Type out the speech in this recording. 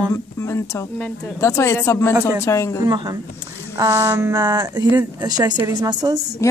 Mental. Mental. That's why it's submental triangle. المهم. He didn't. Should I say these muscles?